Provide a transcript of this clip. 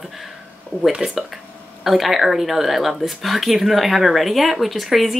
With this book. Like, I already know that I love this book even though I haven't read it yet, which is crazy.